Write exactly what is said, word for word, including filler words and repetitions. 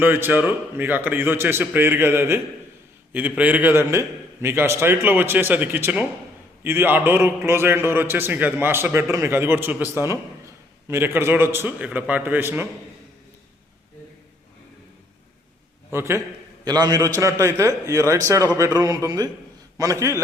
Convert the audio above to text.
ఇచ్చారు మీకు అక్కడ. ఇది వచ్చేసి ప్రేయర్ గది. అది ఇది ప్రేయర్ గది అండి. మీకు ఆ స్ట్రైట్లో వచ్చేసి అది కిచెను. ఇది ఆ డోరు క్లోజ్ అయిన డోర్ వచ్చేసి మీకు అది మాస్టర్ బెడ్రూమ్. మీకు అది కూడా చూపిస్తాను. మీరు ఇక్కడ చూడొచ్చు, ఇక్కడ పార్టివేషను. ఓకే, ఇలా మీరు వచ్చినట్టయితే ఈ రైట్ సైడ్ ఒక బెడ్రూమ్ ఉంటుంది మనకి.